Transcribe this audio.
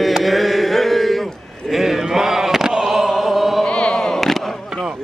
In my heart.